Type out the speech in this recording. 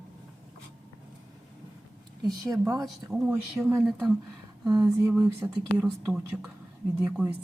І ще, бачите, о, ще в мене там з'явився такий росточок від якоїсь.